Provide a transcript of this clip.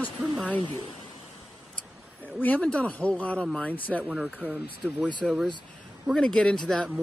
Just remind you, we haven't done a whole lot on mindset when it comes to voiceovers. We're going to get into that more.